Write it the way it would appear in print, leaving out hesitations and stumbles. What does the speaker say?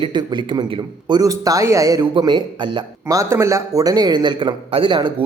വിളിക്കുമെങ്കിലും ഒരു സ്ഥായിയായ രൂപമേ അല്ല. മാത്രമല്ല ഉടനെ എഴുന്നേൽക്കണം, അതിലാണ്.